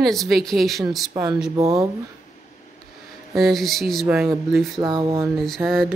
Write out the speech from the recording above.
It's Vacation SpongeBob. And as you see, he's wearing a blue flower on his head.